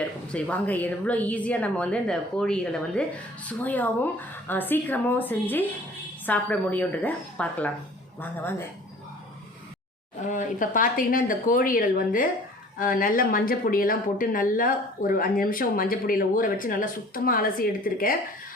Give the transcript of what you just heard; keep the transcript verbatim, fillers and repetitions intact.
இருக்கும். சரி வாங்க, எவ்வளோ ஈஸியாக நம்ம வந்து இந்த கோழி ஈரலை வந்து சுவையாகவும் சீக்கிரமாகவும் செஞ்சு சாப்பிட முடியுன்றதை பார்க்கலாம். வாங்க வாங்க. இப்போ பார்த்தீங்கன்னா இந்த கோழி ஈரல் வந்து நல்லா மஞ்சள் பொடியெல்லாம் போட்டு நல்லா ஒரு அஞ்சு நிமிஷம் மஞ்சள் பொடியில் ஊற வச்சு நல்லா சுத்தமாக அலசி எடுத்திருக்கேன்.